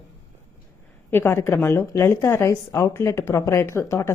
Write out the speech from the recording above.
ఈ కార్యక్రమంలో లలిత rice outlet proprietor తోట.